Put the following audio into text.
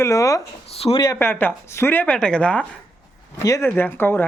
సూర్యాపేట, సూర్యాపేట కదా, ఏదది కౌర.